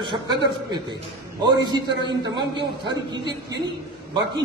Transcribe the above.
शबकदर पे थे और इसी तरह इन तमाम के और सारी चीजें यानी बाकी।